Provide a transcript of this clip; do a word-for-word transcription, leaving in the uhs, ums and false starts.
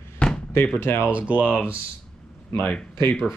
Paper towels, gloves, my paper.